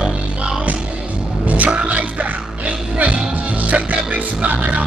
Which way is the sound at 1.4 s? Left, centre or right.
Right.